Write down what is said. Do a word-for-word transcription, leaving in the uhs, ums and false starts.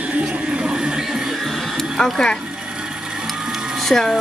Okay. So.